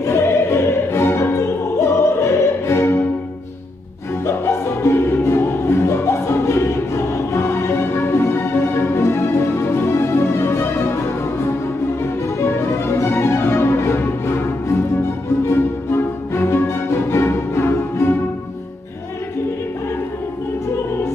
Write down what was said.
Al tuo favore. Non posso dirlo, non posso dirlo mai. Per chi per fu giusto.